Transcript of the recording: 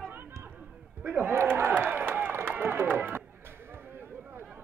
Bit of hole.